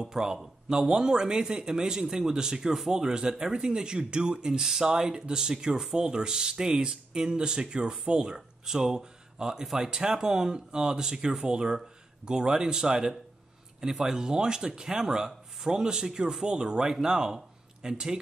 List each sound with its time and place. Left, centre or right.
0.0 s speech: centre